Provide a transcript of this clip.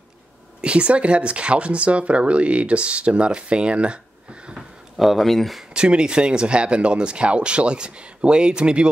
He said I could have this couch and stuff, but I really just am not a fan of, I mean, too many things have happened on this couch. Like, way too many people.